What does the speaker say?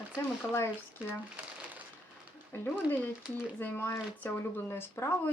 Це миколаївські люди, які займаються улюбленою справою.